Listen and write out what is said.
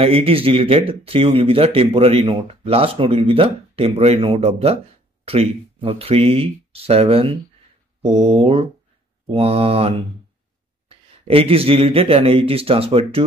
8 is deleted, 3 will be the temporary node. Last node will be the temporary node of the tree. Now 3, 7, 4, 1. 8 is deleted and 8 is transferred to.